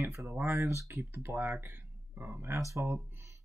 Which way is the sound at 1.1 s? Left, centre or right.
Right.